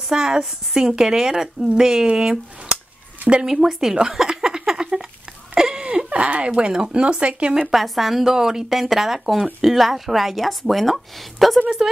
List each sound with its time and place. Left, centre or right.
0.1 s a woman's voice: centre
3.4 s speech: centre
5.5 s a sound: centre
6.0 s speech: right
7.5 s a woman's voice: centre